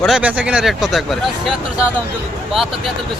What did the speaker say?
ওটা বেচা কিনা রেট কত একবারে? 76 চা দাম, 72 73।